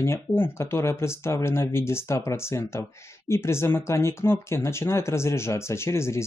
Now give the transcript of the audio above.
U, которое представлено в виде 100%, и при замыкании кнопки начинает разряжаться через резистор.